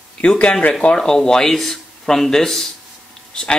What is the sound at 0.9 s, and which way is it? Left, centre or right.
A man's voice, centre.